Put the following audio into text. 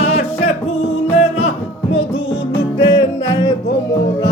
সে ফুলেরা মধু লুটে নেয় ভোমরা।